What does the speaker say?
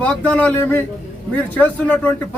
వాగ్దానాలు ఏమి, మీరు చేస్తున్నటువంటి